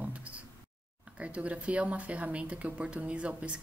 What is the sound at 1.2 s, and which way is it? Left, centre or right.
Speech, centre.